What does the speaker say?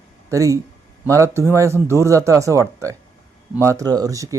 तरी मला तुम्ही माझ्यापासून दूर जाता असं वाटतंय. मात्र ऋषिकेश.